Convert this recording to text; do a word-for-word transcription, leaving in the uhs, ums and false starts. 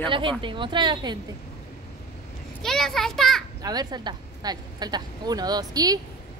A la gente, mostrar a la gente. ¡Quiero saltar! A ver, salta. Dale, salta. Uno, dos y...